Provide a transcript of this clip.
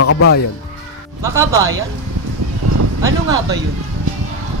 Makabayan. Makabayan? Ano nga ba yun?